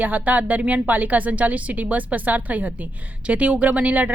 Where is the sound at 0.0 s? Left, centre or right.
Right.